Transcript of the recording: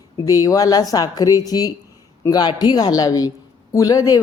देवाला साखरेची गाठी घालावी. कुलदेव.